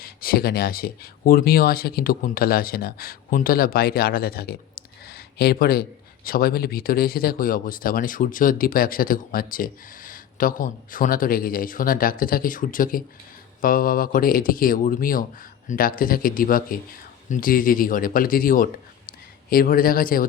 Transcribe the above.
সেখানে আসে। উর্মিও আসে, কিন্তু কুন্তলা আসে না। কুন্তলা বাইরে আড়ালে থাকে। এরপরে সবাই মিলে ভিতরে এসে দেখে ওই অবস্থা, মানে সূর্য আর দীপা একসাথে ঘুমাচ্ছে। তখন সোনা তো রেগে যায়। সোনা ডাকতে থাকে সূর্যকে বাবা বাবা করে। এদিকে উর্মিও ডাকতে থাকে দীপাকে দিদি দিদি করে, বলে দিদি ওঠ। এরপরে দেখা যায়।